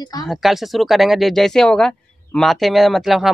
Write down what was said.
हाँ, कल से शुरू करेंगे, जैसे होगा माथे में मतलब हम।